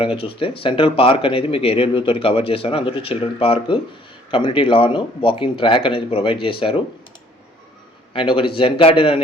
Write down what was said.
పరంగా చూస్తే central park అనేది మీకు ఏరియల్ వ్యూ తోటి కవర్ చేశాను. అందులో children park, community lawn, walking track అనేది ప్రొవైడ్ చేశారు. అండ్ ఒకటి జెన్ గార్డెన్.